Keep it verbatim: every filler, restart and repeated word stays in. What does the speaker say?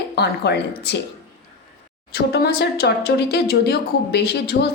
On করে নিচ্ছি। ছোটো মাছের চচ্চড়িতে যদিও খুব বেশি ঝোল।